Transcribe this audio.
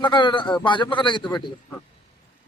भाजपला का नाही घेतलं पाहिजे?